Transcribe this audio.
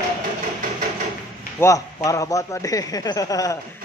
Wah, parah banget Pak De.